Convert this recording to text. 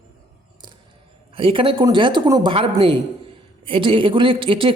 এখানে যেহেতু কোনো ভার্ব নেই, এটি।